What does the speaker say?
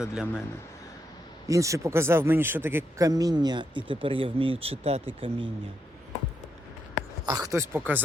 Для мене. Інший показав мені, що таке каміння, і тепер я вмію читати каміння. А хтось показав.